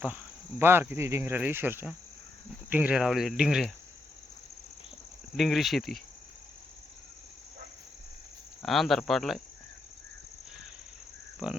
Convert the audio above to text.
बार किती डिंगऱ्याला ईश्वरच्या डिंगऱ्या लावले, डिंगऱ्या, डिंगरी शेती. अंधार पडलाय पण.